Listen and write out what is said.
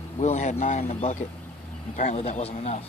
We only had 9 in the bucket, and apparently that wasn't enough.